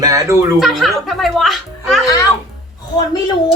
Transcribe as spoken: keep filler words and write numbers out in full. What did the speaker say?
แหมดูรู้ จะถามทำไมวะ อ้าว คนไม่รู้